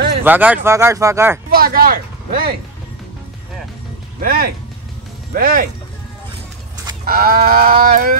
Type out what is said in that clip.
Devagar, devagar, devagar. Devagar. Vem. Vem. Vem. Aê.